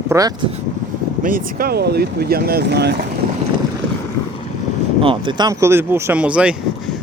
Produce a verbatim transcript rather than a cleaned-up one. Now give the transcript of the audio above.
Проект. Мені цікаво, але відповідь я не знаю. О, і там колись був ще музей.